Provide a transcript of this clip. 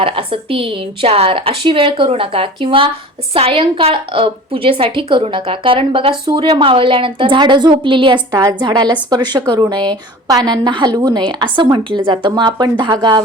असं 3-4 अशी वेळ करू नका किंवा सायंकाळ पूजेसाठी करू नका. कारण बघा, सूर्य मावळल्यानंतर झाडं झोपलेली असतात, झाडाला स्पर्श करू नये, पानांना हलवू नये असं म्हटलं जातं. मग आपण धागा